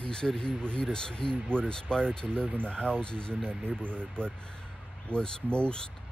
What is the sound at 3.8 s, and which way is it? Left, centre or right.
Speech, right.